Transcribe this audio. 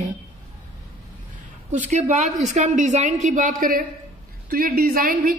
उसके बाद इसका हम डिज़ाइन की बात करें तो ये डिज़ाइन भी